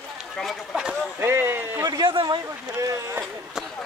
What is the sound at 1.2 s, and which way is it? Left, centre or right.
Speech, right.